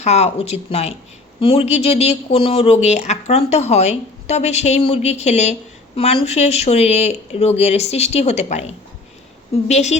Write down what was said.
খাওয়া উচিত নয়। মুরগি যদি কোনো রোগে আক্রান্ত হয়, তবে সেই মুরগি খেলে মানুষের শরীরে রোগের সৃষ্টি হতে পারে। বেশি।